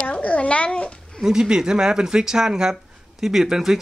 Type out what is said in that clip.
น้องอื่นนั้น นี่ที่บิดใช่ไหมเป็น friction ครับ ที่บิดเป็น friction.